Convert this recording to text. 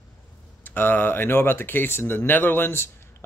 I know about the case in the Netherlands.